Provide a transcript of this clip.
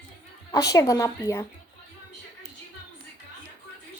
Aż się go napiję.